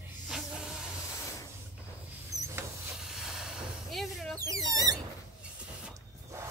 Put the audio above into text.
Y miren los pejillos aquí.